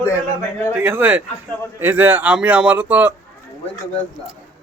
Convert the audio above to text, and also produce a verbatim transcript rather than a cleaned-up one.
ঠিক আছে, এই যে আমি আমারও তো।